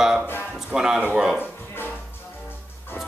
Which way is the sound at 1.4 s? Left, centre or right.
Left.